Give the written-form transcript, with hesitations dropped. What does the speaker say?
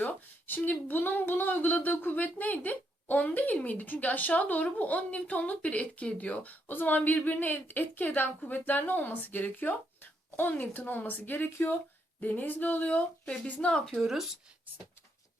Şimdi bunun buna uyguladığı kuvvet neydi? 10 değil miydi? Çünkü aşağı doğru bu 10 Newton'luk bir etki ediyor. O zaman birbirine etki eden kuvvetler ne olması gerekiyor? 10 Newton olması gerekiyor. Denizli oluyor ve biz ne yapıyoruz?